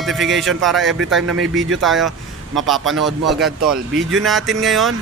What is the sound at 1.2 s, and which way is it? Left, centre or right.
Speech, right.